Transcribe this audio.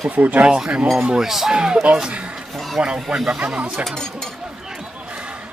Before Jace came come on, boys. When I went back on in the second.